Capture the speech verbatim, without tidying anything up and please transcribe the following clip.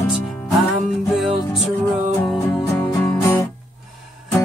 I'm built to roll.